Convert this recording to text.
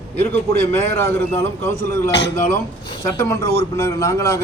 இருக்கக்கூடிய மேயராக இருந்தாலும் கவுன்சிலர்களாக இருந்தாலும் சட்டமன்ற உறுப்பினர்கள் நாங்களாக.